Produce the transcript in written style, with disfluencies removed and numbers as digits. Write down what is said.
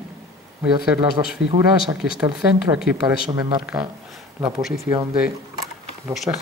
Voy a hacer las dos figuras, aquí está el centro, aquí para eso me marca la posición de los ejes.